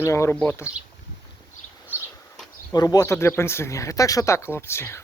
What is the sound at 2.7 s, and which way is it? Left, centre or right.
Speech, left.